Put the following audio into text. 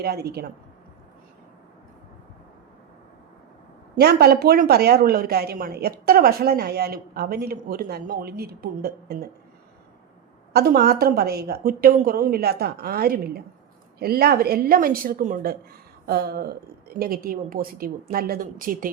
ഉയരാതിരിക്കണം. ഞാൻ പലപ്പോഴും പറയാറുള്ള ഒരു കാര്യമാണ്, എത്ര വഷളനായാലും അവനിലും ഒരു നന്മ ഒളിഞ്ഞിരിപ്പുണ്ട് എന്ന്. അതുമാത്രം പറയുക. കുറ്റവും കുറവുമില്ലാത്ത ആരുമില്ല. എല്ലാ മനുഷ്യർക്കുമുണ്ട് നെഗറ്റീവും പോസിറ്റീവും, നല്ലതും ചീത്തയും.